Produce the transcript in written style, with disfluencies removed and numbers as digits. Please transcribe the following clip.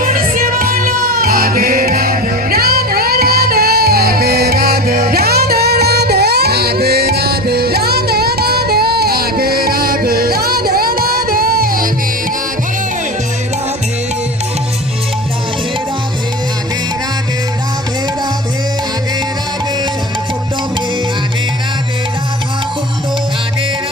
Radhe Radhe Radhe Radhe Radhe Radhe Radhe Radhe Radhe Radhe Radhe Radhe Radhe Radhe Radhe Radhe Radhe Radhe Radhe Radhe Radhe Radhe Radha Kund. Radhe.